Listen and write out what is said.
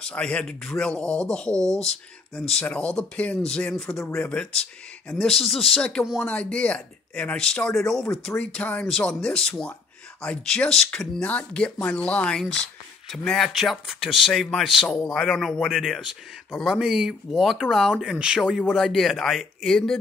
I had to drill all the holes, then set all the pins in for the rivets. And this is the second one I did. And I started over 3 times on this one. I just could not get my lines to match up to save my soul. I don't know what it is. But let me walk around and show you what I did. I ended